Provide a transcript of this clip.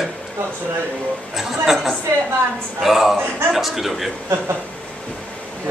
That's an 8. I'm letting you stay at mine tonight. Ah, that's good of you.